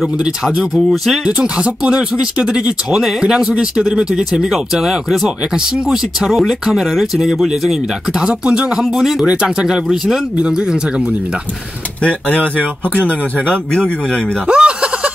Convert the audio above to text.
여러분들이 자주 보실 이제 총 5분을 소개시켜드리기 전에 그냥 소개시켜드리면 되게 재미가 없잖아요. 그래서 약간 신고식 차로 몰래카메라를 진행해볼 예정입니다. 그 5분 중 한 분인 노래 짱짱 잘 부르시는 민원규 경찰관분입니다. 네, 안녕하세요. 학교전담경찰관 민원규 경장입니다.